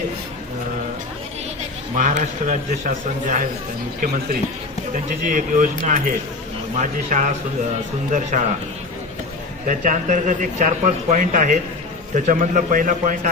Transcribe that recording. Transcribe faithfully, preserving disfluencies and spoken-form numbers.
अ, महाराष्ट्र राज्य शासन जे आहे, मुख्यमंत्री त्यांची जी एक योजना आहे, माझी शाळा सुं- सुंदर शाळा, त्याच्या अंतर्गत एक चार पाच पॉईंट आहेत. त्याच्यामधला पहिला पॉईंट.